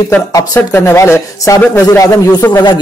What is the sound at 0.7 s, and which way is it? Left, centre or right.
Speech, left.